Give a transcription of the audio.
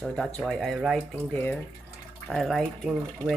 So that's why I writing there. I writing.